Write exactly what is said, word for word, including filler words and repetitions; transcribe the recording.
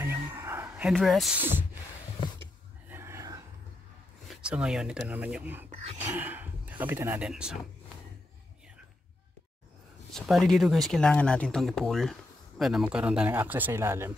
Yung headrest. So ngayon, ito naman yung kakapitan natin. So, yan. So bali dito guys, kailangan natin itong i-pull para magkaroon tayo ng access sa ilalim.